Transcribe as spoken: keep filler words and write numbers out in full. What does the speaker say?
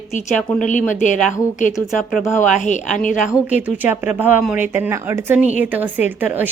व्यक्तीच्या कुंडलीमध्ये राहू केतूचा प्रभाव आहे आणि राहू केतूच्या प्रभावामुळे त्यांना अडचणी येत असेल तर.